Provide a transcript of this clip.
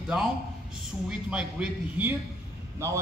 Down, switch my grip here. Now.